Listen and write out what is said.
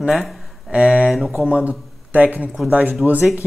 né, no comando técnico das duas equipes.